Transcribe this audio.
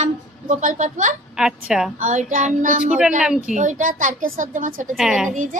গোপাল পাটুয়া। আচ্ছা। ওইটার নাম, পুচকুটার নাম কি? ওইটা তারকেশ্বর, আমার ছোট ছেলে এনে দিয়েছে।